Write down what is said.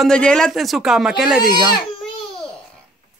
Cuando Jayla esté en su cama, ¿qué le diga?